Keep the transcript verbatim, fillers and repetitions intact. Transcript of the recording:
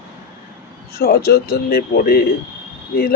সযত্নে পড়ে।